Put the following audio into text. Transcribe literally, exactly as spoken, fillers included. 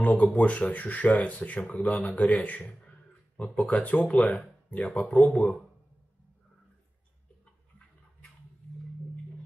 Намного больше ощущается, чем когда она горячая. Вот пока теплая, я попробую.